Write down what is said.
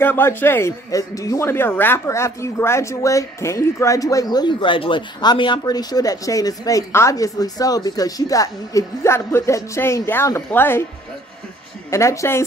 At my chain. Do you want to be a rapper after you graduate? Can you graduate? Will you graduate? I mean, I'm pretty sure that chain is fake. Obviously so, because you got to put that chain down to play. And that chain